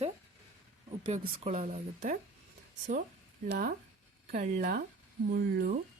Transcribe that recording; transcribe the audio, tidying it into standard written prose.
ಉಪಯೋಗಿಸ್ಕೊಳ್ಳಲಾಗುತ್ತೆ. So ಳ, ಕಳ್ಳ, ಮುಳ್ಳು.